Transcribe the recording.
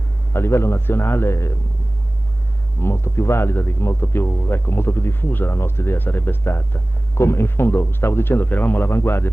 A livello nazionale molto più valida, molto più, ecco, molto più diffusa la nostra idea sarebbe stata. Come in fondo stavo dicendo che eravamo all'avanguardia.